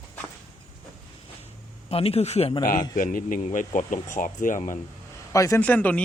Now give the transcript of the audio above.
อ๋อนี่คือเขื่อนมันเหรอพี่ เขื่อนนิดนึงไว้กดตรงขอบเสื้อมัน อ๋อไอ้เส้นๆตัวนี้